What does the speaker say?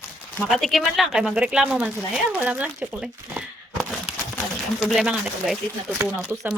Makatikim man lang, kay magreklamo man sila. Yeah, wala man lang chocolate. Ang problema nga nito guys is natutunaw to sa